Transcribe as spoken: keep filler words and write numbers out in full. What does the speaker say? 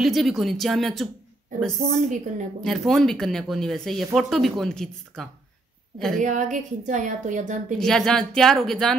लीजिए भी कोनी चामिया चुप बस। फोन भी करने को यार फोन भी करने को नहीं, वैसे ये फोटो भी कौन खींच का। घरे आगे खींचा या तो या जानते या जा तैयार हो गए जान।